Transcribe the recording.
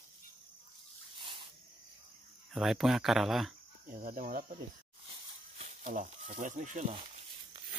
Vai põe a cara lá. Vai demorar pra descer. Olha lá, já começa a mexer lá.